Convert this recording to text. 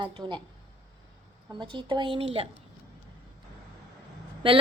നാത്തൂനെ അമ്മ ചീത്ത പയ്യനില്ല.